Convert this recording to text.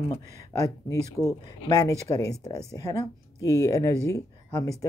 हम इसको मैनेज करें इस तरह से, है ना, कि एनर्जी हम इस।